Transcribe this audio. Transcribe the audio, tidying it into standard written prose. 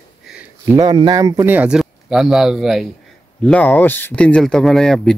ल नाम पनि हजुर? धनबहादुर राई। ल हवस्, तिनजेल तपाईँलाई यहाँ।